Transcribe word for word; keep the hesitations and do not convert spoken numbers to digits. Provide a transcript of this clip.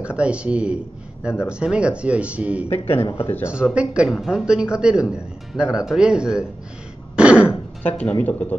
硬いし、なんだろう、攻めが強いし、ペッカにも勝てちゃう。そうそう、ペッカにも本当に勝てるんだよね。だからとりあえずさっきの見とくと。